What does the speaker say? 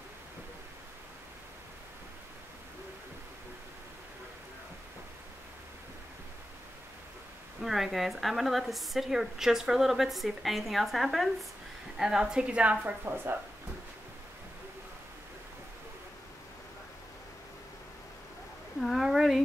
Alright guys, I'm gonna let this sit here just for a little bit to see if anything else happens, and I'll take you down for a close-up. Alrighty.